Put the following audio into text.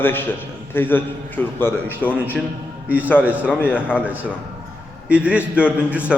Kardeşler, yani teyze çocukları, işte onun için İsa Aleyhisselam ve Yahya Aleyhisselam. İdris dördüncü.